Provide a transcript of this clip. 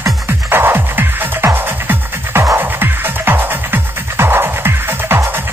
(no speech)